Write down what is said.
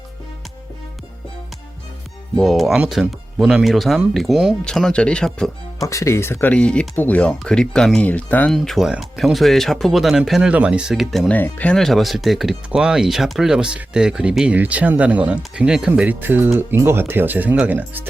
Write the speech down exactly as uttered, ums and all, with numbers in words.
뭐 아무튼 모나미 일오삼 그리고 천원짜리 샤프. 확실히 색깔이 이쁘고요. 그립감이 일단 좋아요. 평소에 샤프보다는 펜을 더 많이 쓰기 때문에 펜을 잡았을 때 그립과 이 샤프를 잡았을 때 그립이 일치한다는 거는 굉장히 큰 메리트인 것 같아요. 제 생각에는.